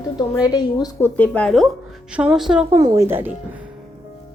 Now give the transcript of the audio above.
তো তোমরা এটা ইউজ করতে পারো সমস্ত রকম ওয়েদারে।